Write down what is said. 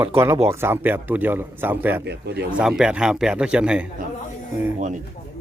ก่อนเราบอก38ตัวเดียว38 ตัวเดียว 38 58แล้วเขียนให้ ครับ เออ งวดนี้